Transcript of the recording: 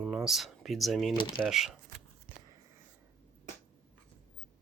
У нас під заміну теж.